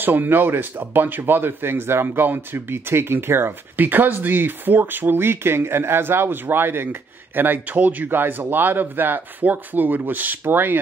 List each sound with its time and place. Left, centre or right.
0.0 s speech: right